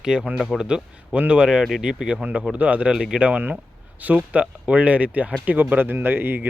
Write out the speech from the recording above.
ಹೊಂಡ ಹೊಡೆದು 1.5 ಅಡಿ ಡೀಪಿಗೆ ಹೊಂಡ ಹೊಡೆದು ಅದರಲ್ಲಿ ಗಿಡವನ್ನು ಸೂಕ್ತ ಒಳ್ಳೆಯ ರೀತಿಯ ಹಟ್ಟಿ ಗೊಬ್ಬರದಿಂದ ಈ.